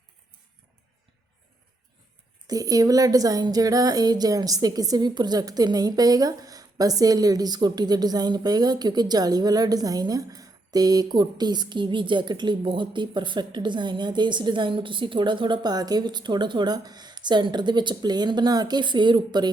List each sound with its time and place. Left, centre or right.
2.5 s speech: centre